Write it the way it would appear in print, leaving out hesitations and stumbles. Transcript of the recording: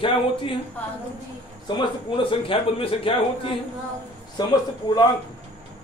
होती हैं। समस्त पूर्ण संख्याएं परिमेय संख्याएं होती हैं। समस्त पूर्णांक।